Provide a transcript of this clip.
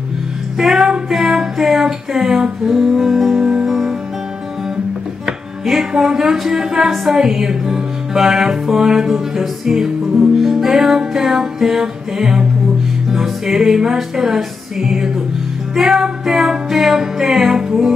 Tempo, tempo, tempo, tempo. E quando eu tiver saído para fora do teu círculo, tempo, tempo, tempo, tempo, não serei mais terás sido. Tempo, tempo, tempo, tempo.